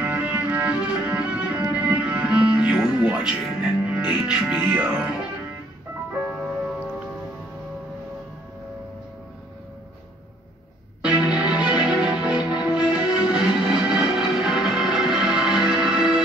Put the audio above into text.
You're watching HBO.